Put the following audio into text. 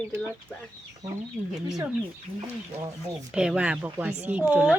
แพรว่าบอกว่าซีมจน